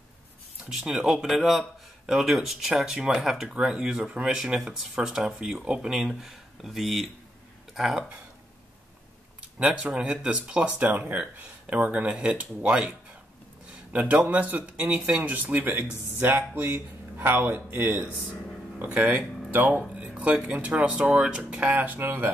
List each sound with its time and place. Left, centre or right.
0.7 s speech: centre
9.6 s speech: centre
10.9 s speech: right
13.9 s speech: right
20.0 s a sound: right
20.6 s speech: centre
21.7 s speech: right